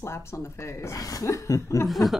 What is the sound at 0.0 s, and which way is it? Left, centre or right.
Speech, left.